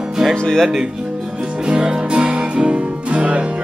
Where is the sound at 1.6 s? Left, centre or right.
Right.